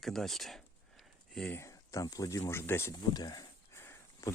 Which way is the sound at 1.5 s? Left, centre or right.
Left.